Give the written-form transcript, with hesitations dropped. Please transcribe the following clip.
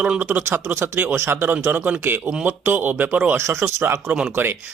আন্দোলনরত ছাত্রছাত্রী ও সাধারণ জনগণকে উন্মত্ত ও বেপরোয়া সশস্ত্র আক্রমণ করে।